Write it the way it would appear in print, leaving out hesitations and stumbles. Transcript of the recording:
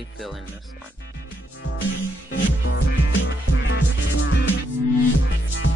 Feeling this one.